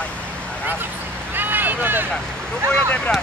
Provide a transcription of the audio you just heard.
Raz. Próbuj odebrać, próbuj odebrać.